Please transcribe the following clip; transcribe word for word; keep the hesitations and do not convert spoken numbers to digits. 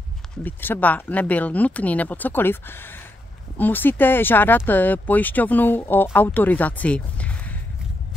By třeba nebyl nutný nebo cokoliv, musíte žádat pojišťovnu o autorizaci.